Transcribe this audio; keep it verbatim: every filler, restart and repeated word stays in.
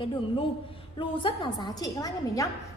Cái đường lu, lu rất là giá trị các bác nhà mình nhá.